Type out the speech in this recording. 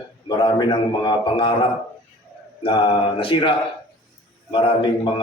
Marami ng mga pangarap na nasira, maraming mga